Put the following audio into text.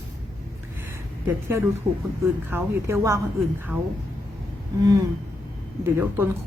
อย่าเที่ยวดูถูกคนอื่นเขาอย่าเที่ยวว่าคนอื่นเขา เดี๋ยวตน